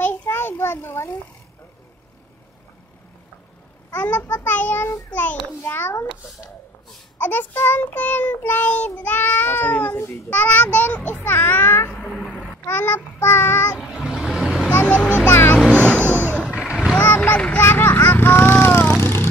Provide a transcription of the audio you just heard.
May slide ba doon? Ano pa tayo yung playground? Adestuhan ko yung playground. Sabihin mo sa video. Tara din isa. Hanap pa kami ni Daddy. Kaya maglaro ako.